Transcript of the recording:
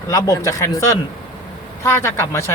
ระบบจะ cancel ถ้าจะกลับมาใช้